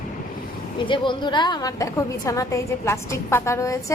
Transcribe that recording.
এই যে বন্ধুরা আমার দেখো বিছানাতে এই যে প্লাস্টিক পাতা রয়েছে।